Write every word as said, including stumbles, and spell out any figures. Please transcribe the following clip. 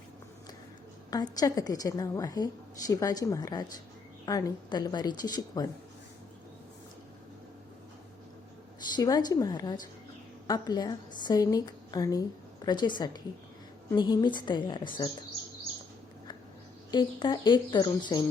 आजच्या कथेचे नाव आहे शिवाजी महाराज आणि तलवारीची शिकवण. शिवाजी महाराज आपल्या सैनिक आणि प्रजेसाठी नेहमीच तयार असत. एकदा एक तरुण सैनिक.